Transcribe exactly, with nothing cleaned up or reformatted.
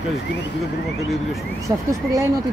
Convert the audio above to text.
Ζητήματα που δεν μπορούμε να καλλιεργήσουμε. Σε αυτούς που λένε ότι